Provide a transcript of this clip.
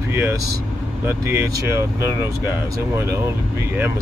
UPS, not DHL, none of those guys. They wanted to only be Amazon.